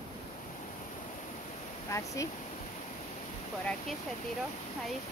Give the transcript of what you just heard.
Así. Por aquí se tiró. Ahí.